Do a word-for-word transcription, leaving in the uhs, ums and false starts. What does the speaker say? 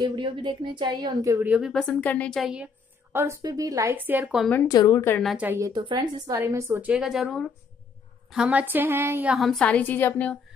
Video भी देखने चाहिए, उनके वीडियो भी पसंद करने चाहिए और उस पर भी like, share, comment जरूर करना चाहिए। तो फ्रेंड्स, इस बारे में सोचिएगा जरूर, हम अच्छे हैं या हम सारी चीजें अपने।